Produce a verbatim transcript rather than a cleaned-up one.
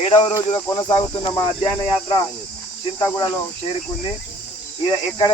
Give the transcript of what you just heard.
ఏడవ రోజుగా కొనసాగుతున్న మా అధ్యయన యాత్ర చింతగూడలో చేరుకుంది. ఇది ఎక్కడ?